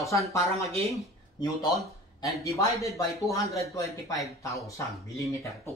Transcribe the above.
Para maging Newton and divided by 225,000 millimeter 2.